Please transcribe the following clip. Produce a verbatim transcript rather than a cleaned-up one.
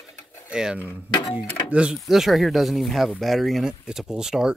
And you, this, this right here doesn't even have a battery in it. It's a pull start.